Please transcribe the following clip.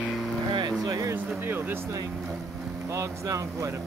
Alright, so here's the deal. This thing bogs down quite a